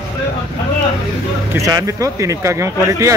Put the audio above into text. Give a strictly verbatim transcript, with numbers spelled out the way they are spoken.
किसान मित्रों, तीन इक्का गेहूं क्वालिटी।